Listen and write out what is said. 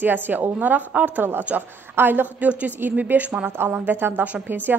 Indeksasiya olunaraq artırılacaq. Aylıq 425 manat alan vətəndaşın pensiyası.